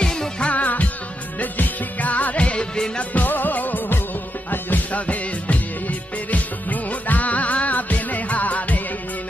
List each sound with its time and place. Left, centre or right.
0.0 s music: centre
0.5 s music: left
3.0 s music: left